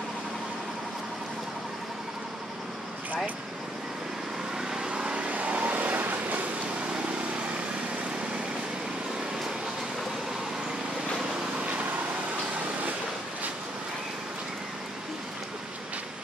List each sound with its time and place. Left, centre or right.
4.8 s vehicle: right
5.3 s vehicle: right
11.6 s vehicle: right